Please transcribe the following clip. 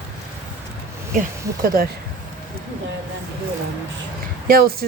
Gel bu kadar. Değerlendiriyorlarmış. Ya o siz.